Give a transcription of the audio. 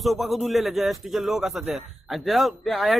बसोवपाकूच उरलेले जे एसटीचे लोक आसा ते. आनी ते.